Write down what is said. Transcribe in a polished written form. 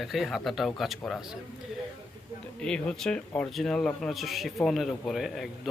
দেখাই, হাতাটাও কাজ করা আছে। তো এই হচ্ছে অরিজিনাল আপনার হচ্ছে শিফনের উপরে একদম।